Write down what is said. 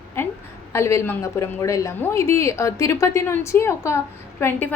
And Alivelu Mangapuram కూడా వెళ్ళాము. ఇది తిరుపతి నుంచి ఒక 25